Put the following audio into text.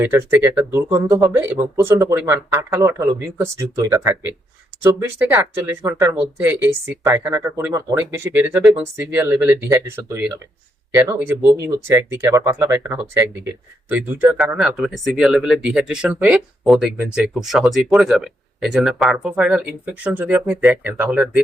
এটার থেকে একটা দুর্গন্ধ হবে এবং প্রচন্ড পরিমাণ আঠালো আঠালো মিউকাস যুক্ত এটা থাকবে। 24 থেকে 48 ঘন্টার মধ্যে এই পায়খানাটার পরিমাণ অনেক বেশি বেড়ে যাবে এবং সিভিয়ার লেভেলে ডিহাইড্রেশন তৈরি হবে। কেন? ওই যে বমি হচ্ছে একদিকে, আবার পাতলা পায়খানা হচ্ছে একদিকে, তো এই দুইটার কারণে আলটিমেটলি সিভিয়ার লেভেলে ডিহাইড্রেশন হয়ে ও দেখবেন যে খুব সহজেই পড়ে যাবে। এই জন্য পারভোভাইরাল ইনফেকশন যদি আপনি দেখেন তাহলে আর দেরি